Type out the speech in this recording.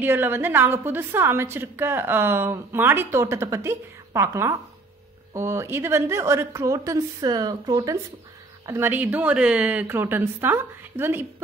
வீடியோவில் வந்து நாங்கள் புதுசாக அமைச்சிருக்க மாடி தோட்டத்தை பற்றி பார்க்கலாம். இது வந்து ஒரு குரோட்டன்ஸ், அது மாதிரி இதுவும் ஒரு குரோட்டன்ஸ் தான். இது வந்து இப்போ